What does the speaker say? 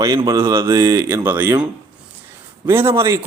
பயன்படுகிறது என்பதையும், வேதமறை.